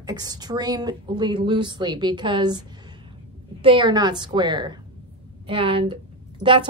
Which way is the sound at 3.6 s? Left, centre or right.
Centre.